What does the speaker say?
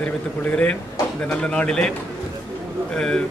தெரிவித்துக் கொள்கிறேன். இந்த நல்ல நாளிலே.